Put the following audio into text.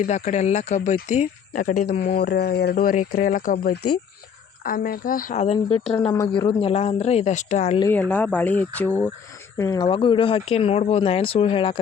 ಇದು ಆ ಕಡೆ ಎಲ್ಲ ಕಬ್ಬು ಐತಿ. ಆ ಕಡೆದು 2.5 ಎಕರೆ ಎಲ್ಲ ಕಬ್ಬು ಐತಿ. ಆಮ್ಯಾಗ ಅದನ್ನು ಬಿಟ್ರೆ ನಮಗೆ ಇರೋದು ನೆಲ ಅಂದ್ರೆ ಇದಷ್ಟೇ. ಅಲ್ಲಿ ಎಲ್ಲ ಬಾಳೆ ಹೆಚ್ಚು. ಅವಾಗೂ ವಿಡಿಯೋ ಹಾಕಿ ನೋಡ್ಬೋದು, ನಾ ಏನು ಸುಳ್ಳು ಹೇಳಕ್ಕೆ.